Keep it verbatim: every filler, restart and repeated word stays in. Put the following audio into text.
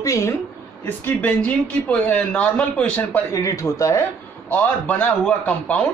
इसकी बेंजीन की normal position पर एडिट होता है और बना हुआ कंपाउंड।